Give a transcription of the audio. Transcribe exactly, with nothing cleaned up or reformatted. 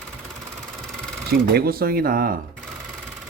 지금 내구성이나.